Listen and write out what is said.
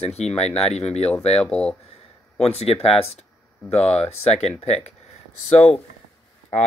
and he might not even be available once you get past the second pick. So,